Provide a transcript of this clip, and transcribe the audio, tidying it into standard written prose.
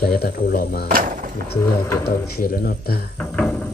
Là ta thu lò mà mình chui thì tàu chia lên nó ta.